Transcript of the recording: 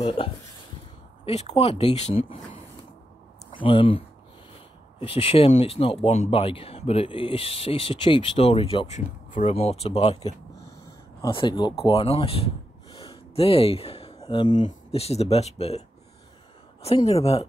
But it's quite decent. It's a shame it's not one bag, but it's a cheap storage option for a motorbiker. I think they look quite nice. They, this is the best bit. I think they're about